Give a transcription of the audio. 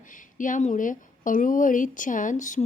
यामुळे अळूवडी छान.